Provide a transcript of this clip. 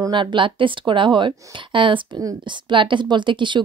ওনার blood test করা হয়। Blood test বলতে কি?